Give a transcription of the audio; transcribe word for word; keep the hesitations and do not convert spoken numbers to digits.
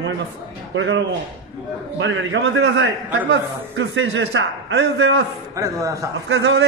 思います。これからもバリバリ頑張ってください。タクマックス選手でした。ありがとうございます。ありがとうございました。お疲れ様です。